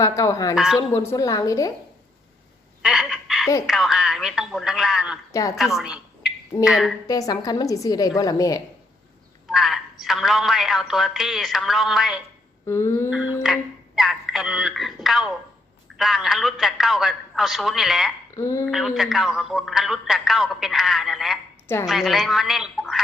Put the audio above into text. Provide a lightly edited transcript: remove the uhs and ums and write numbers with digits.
ว่า95นี่ส่วนบนส่วนล่างเลยเด้แต่ 95มีทั้งบนทั้งล่าง จ้าที่ เก้านี่ แม่นแต่สำคัญมันสิซื้อได้บ่ล่ะแม่ สำรองไว้เอาตัวที่สำรองไว้ อืม แต่จากเป็นเก้าล่างคันรุดจากเก้าก็เอาศูนย์นี่แหละ อืม คันรุดจากเก้ากับบนคันรุดจากเก้าก็เป็นห้านั่นแหละ จ้า แม่ก็เลยมาเน้น